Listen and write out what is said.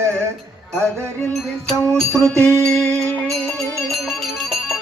ಅದರಿಂದ ಸಂಸ್ಕೃತಿ.